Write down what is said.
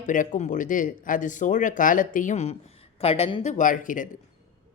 பிறக்கும் பொழுது அது சோழ காலத்தையும் கடந்து வாழ்கிறது.